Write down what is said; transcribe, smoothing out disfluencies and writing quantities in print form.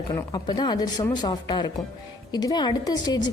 இருக்கணும். அப்போ தான் அதிரசமும் சாஃப்டாக இருக்கும். இதுவே அடுத்த ஸ்டேஜ்.